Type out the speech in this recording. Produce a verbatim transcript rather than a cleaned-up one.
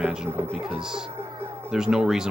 Imaginable, because there's no reason.